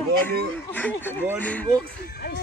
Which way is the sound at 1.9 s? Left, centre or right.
Left.